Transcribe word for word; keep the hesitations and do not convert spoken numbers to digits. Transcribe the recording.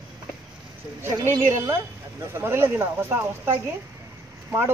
ಸಗಣಿ ನೀರನ್ನು ಮೊದಲನೇ ದಿನ ಹೊಸ ಹೊಸದಾಗಿ ಮಾಡುವ.